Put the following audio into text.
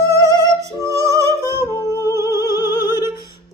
Of the wood.